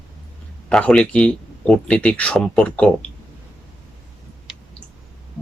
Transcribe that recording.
তাহলে কি কূটনীতিক সম্পর্ক?